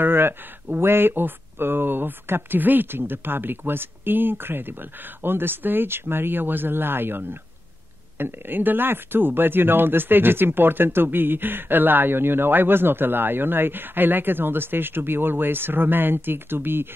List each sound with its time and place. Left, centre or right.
0.0 s speech: right